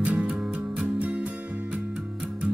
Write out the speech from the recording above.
(no speech)